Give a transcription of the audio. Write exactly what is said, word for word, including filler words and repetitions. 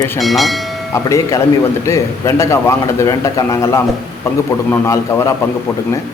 லொக்கேஷன்லாம் அப்படியே கிளம்பி வந்துட்டு வெண்டைக்காய் வாங்கினது வெண்டைக்காய் நாங்கள்லாம் பங்கு போட்டுக்கணும், நாலு கவராக பங்கு போட்டுக்கின்னு.